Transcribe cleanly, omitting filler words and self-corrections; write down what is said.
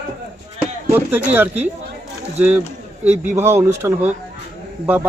প্রত্যেকেই আর কি, যে এই বিবাহ অনুষ্ঠান হোক বা।